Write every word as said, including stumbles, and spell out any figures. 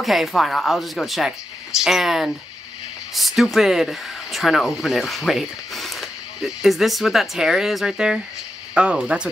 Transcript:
Okay, fine, I'll, I'll just go check. And stupid, I'm trying to open it, wait. Is this what that tear is right there? Oh, that's what